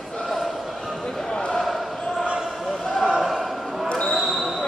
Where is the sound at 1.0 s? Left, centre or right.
Centre.